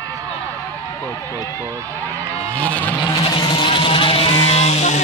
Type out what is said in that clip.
Poď, poď, poď.